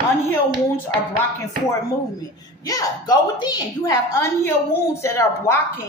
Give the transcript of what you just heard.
Unhealed wounds are blocking forward movement. Yeah, go within. You have unhealed wounds that are blocking.